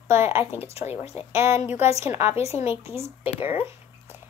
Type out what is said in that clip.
But I think it's totally worth it. And you guys can obviously make these bigger.